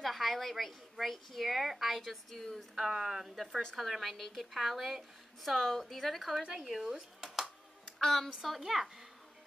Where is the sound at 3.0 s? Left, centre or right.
Centre.